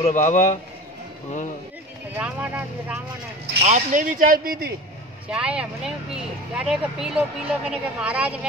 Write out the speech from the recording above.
बाबा। रामानंद रामानंद। आपने भी चाय पी थी? चाय हमने पी, अरे को P low P low, मैंने कहा महाराज।